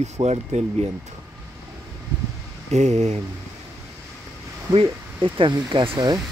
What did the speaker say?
Fuerte el viento. Esta es mi casa, ¿eh?